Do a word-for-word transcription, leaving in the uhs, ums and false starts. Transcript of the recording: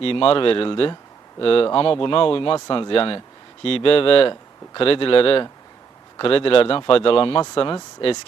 İmar verildi. Ee, ama buna uymazsanız, yani hibe ve kredilere kredilerden faydalanmazsanız eski